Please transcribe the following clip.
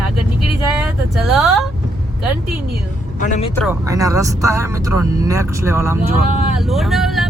આગળ નીકળી જાય તો ચલો કન્ટિન્યુ. અને મિત્રો, એના રસ્તા હે મિત્રો નેક્સ્ટ લેવલ, આમ જો. લોનાવલા.